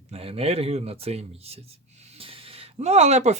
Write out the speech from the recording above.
На енергію на цей місяць. Ну, але по